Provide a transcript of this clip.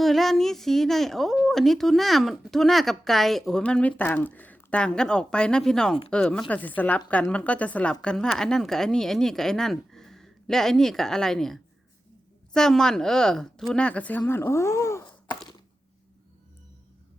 อ และอันนี้สีอะไรโอ้อันนี้ทูน่ามันทูน่ากับไก่โอ้ยมันไม่ต่างกันออกไปนะพี่น้องเออมันก็สิสลับกัน มันก็จะสลับกันว่าอันนั้นกับอันนี้อันนี้กับไอ้นั่น และไอ้นี่กับอะไรเนี่ย แซลมอน เออ ทูน่ากับแซลมอน โอ้